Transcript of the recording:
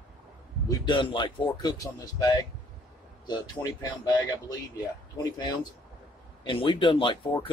We've done like 4 cooks on this bag. The 20-pound bag, I believe. Yeah, 20 pounds. And we've done like 4 cooks.